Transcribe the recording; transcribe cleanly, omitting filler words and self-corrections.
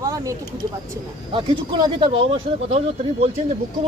বাবা মেয়েকে খুঁজে পাচ্ছে না। কিছুক্ষণ আগে তার বাবা মার সাথে কথা হলো, তিনি বলছেন যে মুখ্যমন্ত্রী।